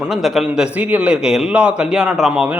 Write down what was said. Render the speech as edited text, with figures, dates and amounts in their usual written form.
இந்த சீரியலில் இருக்க எல்லா கல்யாண ட்ராமாவுமே.